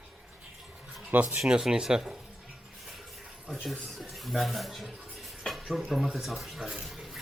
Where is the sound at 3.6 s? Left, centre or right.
Centre.